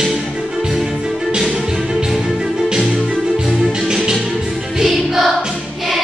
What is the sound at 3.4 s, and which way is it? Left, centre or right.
Music, centre.